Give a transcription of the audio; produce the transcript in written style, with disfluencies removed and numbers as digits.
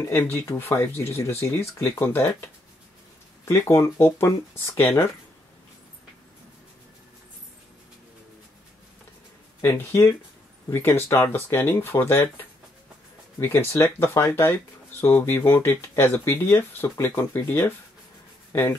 MG2500 series, click on that. Click on open scanner, and here we can start the scanning. For that, we can select the file type. So we want it as a PDF, so click on PDF and